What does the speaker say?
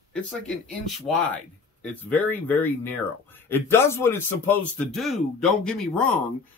It's like an inch wide. It's very, very narrow. It does what it's supposed to do, don't get me wrong.